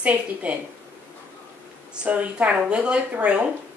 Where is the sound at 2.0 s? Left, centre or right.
Centre.